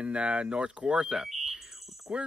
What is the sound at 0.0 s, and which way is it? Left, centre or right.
Speech, right.